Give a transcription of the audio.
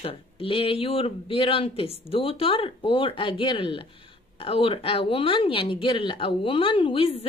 اللي هي your parents daughter or a girl or a woman، يعني girl أو woman with.